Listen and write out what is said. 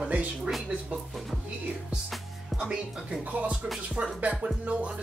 Reading this book for years. I mean, I can call scriptures front and back with no